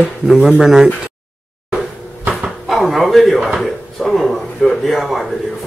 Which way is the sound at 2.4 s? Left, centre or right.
Centre.